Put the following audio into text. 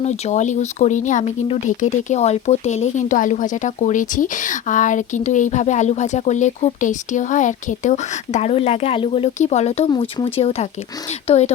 জল ইউজ করিনি, আমি কিন্তু ঢেকে ঢেকে অল্প তেলে কিন্তু আলু ভাজাটা করেছি। আর কিন্তু এইভাবে আলু ভাজা করলে খুব টেস্টিও হয় আর খেতেও দারুণ লাগে। আলুগুলো কি বলো তো মুচমুচেও থাকে। তো।